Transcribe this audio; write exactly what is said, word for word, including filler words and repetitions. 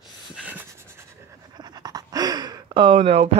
Oh no.